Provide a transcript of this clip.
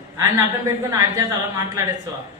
ఆయన అడ్డం పెట్టుకుని ఆడి చేత అలా మాట్లాడేస్తావా?